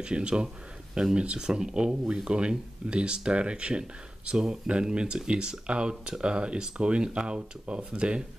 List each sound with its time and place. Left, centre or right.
0.0 s speech: right